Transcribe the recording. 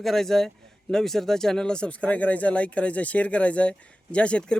करायचं आहे. न विसरता चॅनलला सबस्क्राईब करायचं आहे, लाईक करायचं आहे, शेअर करायचं आहे. ज्या शेतकरी.